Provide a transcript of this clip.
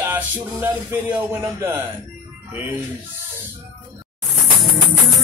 I'll shoot another video when I'm done. Peace.